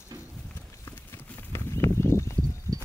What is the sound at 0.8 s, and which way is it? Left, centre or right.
Horse, left.